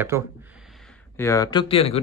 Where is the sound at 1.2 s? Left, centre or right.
Centre.